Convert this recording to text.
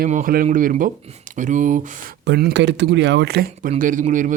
മോഹൻലാലും കൂടി വരുമ്പോൾ ഒരു പെൺകരുത്തും കൂടി ആവട്ടെ. പെൺകരുത്തും കൂടി വരുമ്പോൾ.